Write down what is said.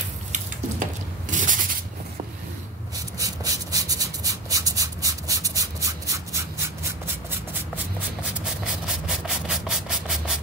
(no speech)